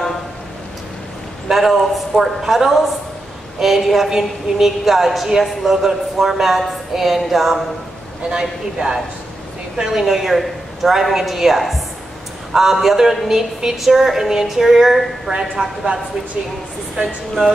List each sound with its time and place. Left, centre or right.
1.5 s a woman's voice: centre
8.3 s a woman's voice: centre
15.3 s a woman's voice: right
16.9 s speech: centre